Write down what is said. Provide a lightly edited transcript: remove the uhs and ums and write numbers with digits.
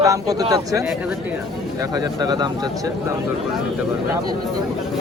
দাম কত চাচ্ছে? 1000 টাকা। 1000 টাকা দাম চাচ্ছে, দাম দর করে নিতে পারবে।